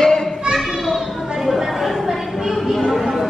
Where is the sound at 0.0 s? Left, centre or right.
Left.